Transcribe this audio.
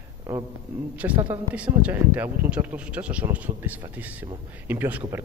C'è stata tantissima gente, ha avuto un certo successo e sono soddisfatissimo. In più ho scoperto